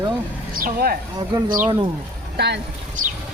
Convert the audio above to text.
હવે આગળ જવાનું. તાન.